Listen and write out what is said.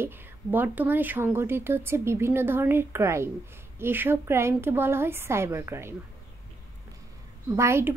বর্তমানে সংঘটিত হচ্ছে বিভিন্ন ধরনের ক্রাইম। এসব ক্রাইমকে বলা হয় cyber crime. Byte.